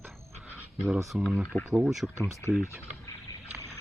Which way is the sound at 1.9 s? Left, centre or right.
Centre.